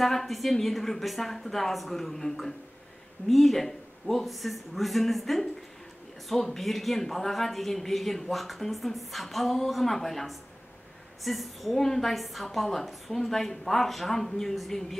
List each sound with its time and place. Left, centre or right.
0.0 s a woman's voice: centre